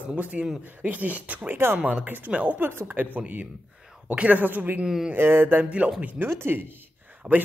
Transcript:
Du musst ihn richtig triggern, Mann. Dann kriegst du mehr Aufmerksamkeit von ihm. Okay, das hast du wegen deinem Deal auch nicht nötig. Aber ich